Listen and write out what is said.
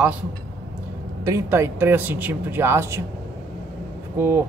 Aço, 33 centímetros de haste. Ficou